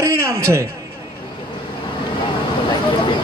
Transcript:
પરિણામ છે.